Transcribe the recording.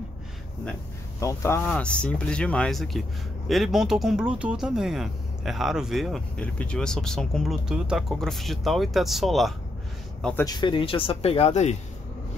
Né? Então tá simples demais aqui. Ele montou com Bluetooth também, ó. É raro ver, ó. Ele pediu essa opção com Bluetooth, tacógrafo digital e teto solar. Então tá diferente essa pegada aí.